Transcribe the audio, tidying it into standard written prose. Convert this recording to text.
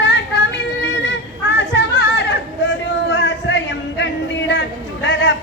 ആട്ടമില്ലത് ആശമാരൊത്തൊരു ആശ്രയം കണ്ടിടാൻ ചുടല.